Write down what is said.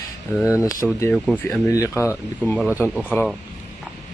نستودعكم في أمل اللقاء بكم مرة أخرى.